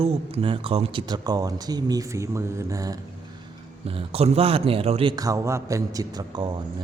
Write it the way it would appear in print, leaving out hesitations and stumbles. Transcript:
รูปนะของจิตรกรที่มีฝีมือนะฮะ คนวาดเนี่ยเราเรียกเขาว่าเป็นจิตรกรนะ